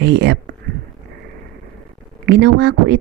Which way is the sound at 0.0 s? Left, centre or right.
Right.